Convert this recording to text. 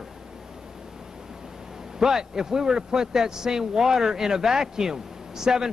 But if we were to put that same water in a vacuum, 7